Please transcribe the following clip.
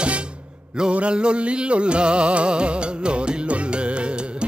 Lora loli lola, lori lole.